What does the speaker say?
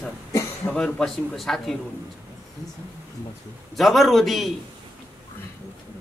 तपाईँहरू पश्चिमको साथीहरू हुनुहुन्छ। जब रोधी।